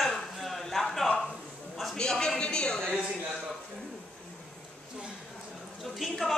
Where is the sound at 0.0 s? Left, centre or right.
Centre.